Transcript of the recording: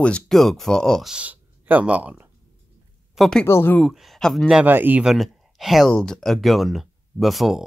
Is Gugg for us? Come on. For people who have never even held a gun before.